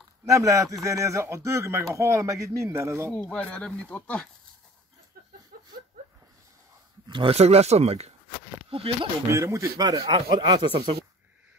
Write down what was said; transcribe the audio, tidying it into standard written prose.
Nem lehet izélni, ez a dög, meg a hal, meg így minden. Ez a... Hú, várjál, nem nyitotta. Hogy szagláztad meg? Pupi, ez nagyon bírja, muti, várj, átveszem.